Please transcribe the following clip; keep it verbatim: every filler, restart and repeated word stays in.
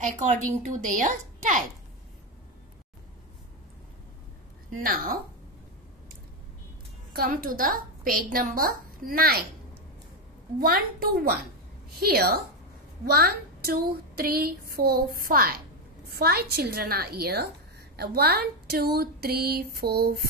According to their type. Now come to the page number nine. one to one. Here one, two, three, four, five. Five children are here. one, two, three, four,